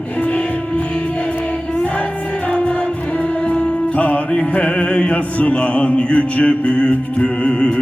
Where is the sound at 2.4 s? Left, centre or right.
Left.